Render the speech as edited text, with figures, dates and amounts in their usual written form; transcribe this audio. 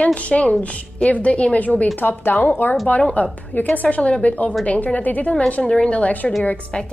Can change if the image will be top down or bottom up. You can search a little bit over the internet. They didn't mention during the lecture that you're expecting.